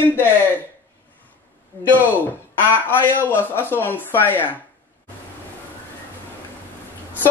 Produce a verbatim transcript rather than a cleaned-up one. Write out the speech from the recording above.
The dough, our oil was also on fire. So.